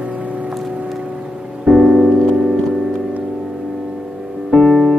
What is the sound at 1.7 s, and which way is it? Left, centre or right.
Music, centre.